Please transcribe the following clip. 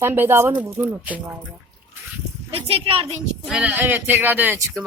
Sen bedavanı bunu unuttun galiba. Ve tekrardan çıktı. Evet, tekrardan çıktım.